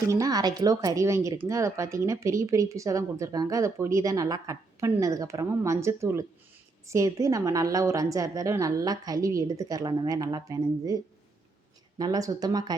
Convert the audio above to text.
பார்த்தீங்கன்னா 1/2 கிலோ கறி வாங்கியிருக்குங்க. அதை பார்த்தீங்கன்னா பெரிய பெரிய பீஸாக தான் கொடுத்துருக்காங்க. அதை பொடி தான் நல்லா கட் பண்ணதுக்கப்புறமா மஞ்சத்தூள் சேர்த்து நம்ம நல்லா ஒரு 5-6 தடவை நல்லா கழுவி எடுத்துக்கரலாம். அந்த மாதிரி நல்லா பெனஞ்சு நல்லா சுத்தமாக.